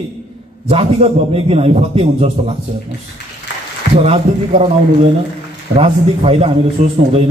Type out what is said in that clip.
जातिगत भयो भने एक दिन हामी फत्ते हुन्छ जस्तो लाग्छ। हेर्नुहोस्, राजनीतिकरण आउनु हुँदैन, राजनीतिक फाइदा हामीले सोच्नु हुँदैन।